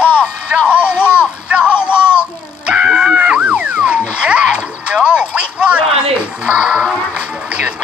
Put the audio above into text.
Wall! The whole wall! The whole wall! Yes! No! Week one! Excuse me.